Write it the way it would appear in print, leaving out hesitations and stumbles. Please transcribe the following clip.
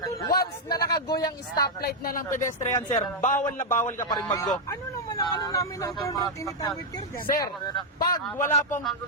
Once na nakago yung stoplight na ng pedestrian, sir, bawal na bawal ka pa rin mag-go. Ano naman ang ano namin ng turn right anytime with care dyan? Sir, pag wala pong